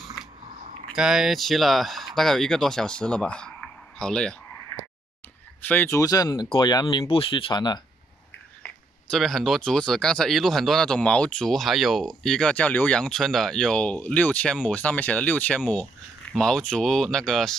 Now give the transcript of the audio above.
该骑了大概有1个多小时了吧，好累啊！飞竹镇果然名不虚传啊，这边很多竹子，刚才一路很多那种毛竹，还有一个叫刘阳村的，有6000亩，上面写的6000亩毛竹那个。